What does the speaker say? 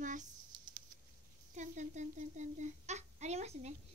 ます。タンタンタンタンタンタン。あ、ありますね。